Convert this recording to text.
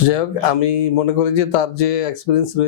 যাই হোক, আমি মনে করি যে তার যে এক্সপিরিয়েন্স।